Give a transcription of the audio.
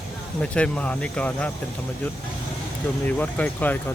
ไม่ใช่มหานิกายนะเป็นธรรมยุต จะมีวัดใกล้ๆกัน